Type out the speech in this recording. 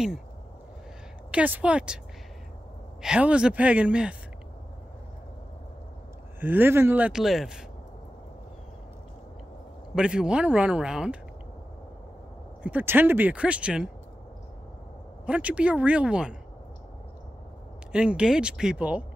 Guess what? Hell is a pagan myth. Live and let live. But if you want to run around and pretend to be a Christian, why don't you be a real one and engage people?